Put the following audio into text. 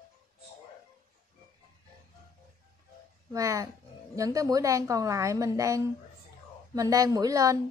Và những cái mũi đan còn lại mình đan mũi lên.